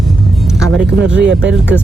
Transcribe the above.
அவருக்கும் நிறைய பேர்.